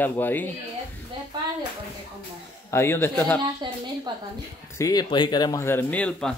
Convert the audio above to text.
Algo ahí. Sí, es despacio porque como ahí donde está esa... hacer milpa también. Sí, pues sí queremos hacer milpa.